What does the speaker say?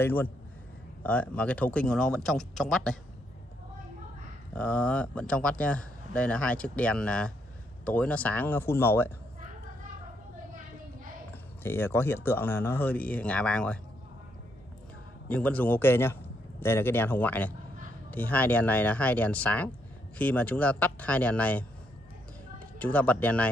Đây luôn. Đấy, mà cái thấu kính của nó vẫn trong vắt này. Đó, vẫn trong vắt nhá. Đây là hai chiếc đèn là tối nó sáng full màu ấy. Thì có hiện tượng là nó hơi bị ngả vàng rồi, nhưng vẫn dùng ok nhá. Đây là cái đèn hồng ngoại này. Thì hai đèn này là hai đèn sáng. Khi mà chúng ta tắt hai đèn này, chúng ta bật đèn này.